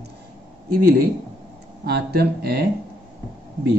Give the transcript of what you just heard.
ഇതിൽ atom A B.